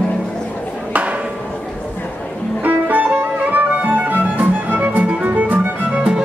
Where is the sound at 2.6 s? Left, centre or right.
Right.